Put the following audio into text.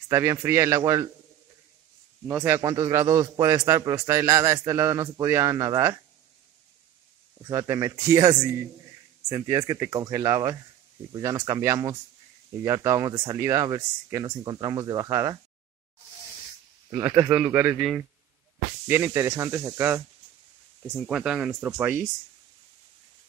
Está bien fría el agua, no sé a cuántos grados puede estar, pero está helada, no se podía nadar. O sea, te metías y sentías que te congelabas. Y pues ya nos cambiamos y ya ahorita vamos de salida a ver qué nos encontramos de bajada. La neta son lugares bien, bien interesantes acá que se encuentran en nuestro país.